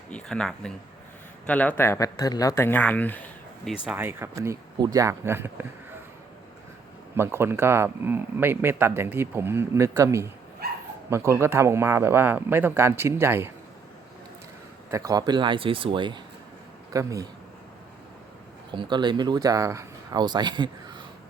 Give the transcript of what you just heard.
อีกขนาดหนึ่ง ก็แล้วแต่ pattern แล้วแต่งานดีไซน์ครับ อันนี้พูดยากนะ บางคนก็ไม่ตัดอย่างที่ผมนึกก็มี บางคนก็ทำออกมาแบบว่าไม่ต้องการชิ้นใหญ่ แต่ขอเป็นลายสวยๆ ก็มี ผมก็เลยไม่รู้จะเอาใส่